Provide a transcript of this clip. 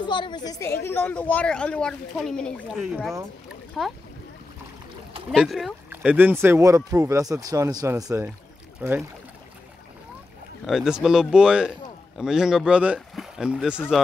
Water resistant. It can go in the water, underwater for 20 minutes. Is that correct? Huh? Is that true? It didn't say waterproof. That's what Sean is trying to say, right? All right, this is my little boy and my younger brother, and this is our